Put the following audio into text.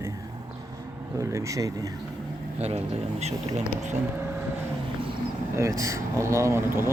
Öyle bir şeydi. Herhalde yanlış hatırlamıyorsam. Evet, Allah'a emanet olun.